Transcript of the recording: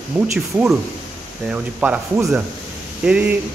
Multifuro, né, onde parafusa, ele